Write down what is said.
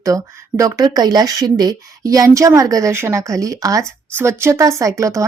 Doctor Kailas Shinde यांच्या मार्गदर्शनाखाली आज स्वच्छता सायक्लोथॉन.